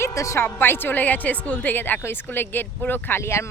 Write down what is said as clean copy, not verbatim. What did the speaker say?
তো সবাই চলে গেছে স্কুল থেকে, দেখো স্কুলের গেট পুরো খালি। আর